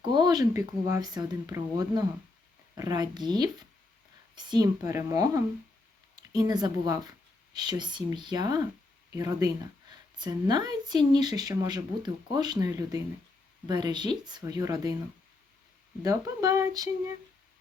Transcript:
Кожен піклувався один про одного, радів всім перемогам і не забував, що сім'я і родина – це найцінніше, що може бути у кожної людини. Бережіть свою родину. До побачення!